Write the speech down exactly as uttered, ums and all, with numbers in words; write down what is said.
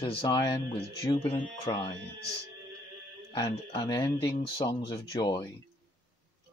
To Zion with jubilant cries and unending songs of joy.